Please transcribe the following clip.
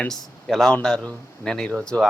Friends, ఎలా ఉన్నారు? నేను ఈరోజు